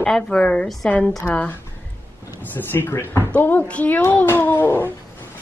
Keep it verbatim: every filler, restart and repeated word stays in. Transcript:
Ever Santa. It's a secret. 너무 귀여워.